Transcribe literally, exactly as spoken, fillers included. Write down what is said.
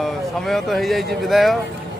ସମୟ ତ ହେଇଯାଇଛି ବିଦାୟ।